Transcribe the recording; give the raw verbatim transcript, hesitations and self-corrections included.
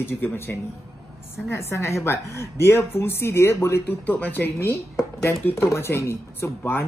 Juga macam ni. Sangat-sangat hebat. Dia fungsi dia boleh tutup macam ini dan tutup macam ini. So banyak.